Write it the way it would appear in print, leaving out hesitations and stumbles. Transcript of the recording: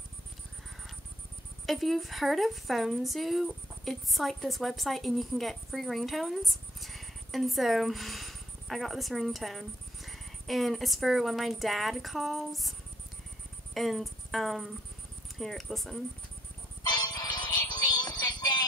If you've heard of PhoneZoo, it's like this website and you can get free ringtones. And so I got this ringtone, and it's for when my dad calls. And here, listen.